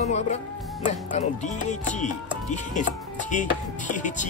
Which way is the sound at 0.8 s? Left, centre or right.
Centre.